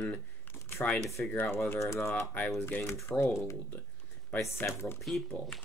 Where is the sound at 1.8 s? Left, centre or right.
Left.